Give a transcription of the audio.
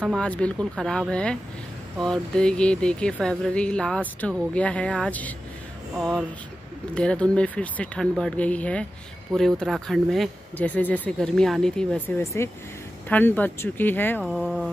मौसम आज बिल्कुल ख़राब है और ये देखिए फरवरी लास्ट हो गया है आज और देहरादून में फिर से ठंड बढ़ गई है। पूरे उत्तराखंड में जैसे जैसे गर्मी आनी थी वैसे वैसे ठंड बढ़ चुकी है। और।